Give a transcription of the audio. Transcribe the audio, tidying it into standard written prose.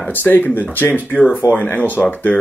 Uitstekende James Purefoy, een Engelse acteur.